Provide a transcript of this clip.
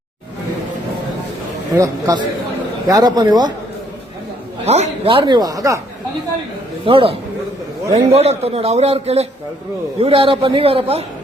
ನೋಡು ಕಾಸು. ಯಾರಪ್ಪ ನೀವು? ಹಾ, ಯಾರು ನೀವು? ಆಗ ನೋಡು ಹೆಂಗ್ ಓಡೋಗ್ತಾರೆ ನೋಡು. ಅವ್ರು ಯಾರು ಕೇಳಿ. ಇವ್ರು ಯಾರಪ್ಪ? ನೀವ್ ಯಾರಪ್ಪ?